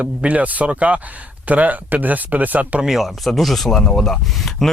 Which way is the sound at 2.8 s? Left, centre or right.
Centre.